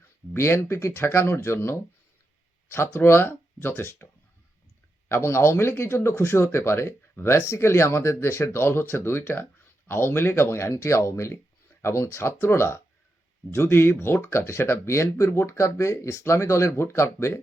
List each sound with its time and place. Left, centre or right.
0.3 s speech: left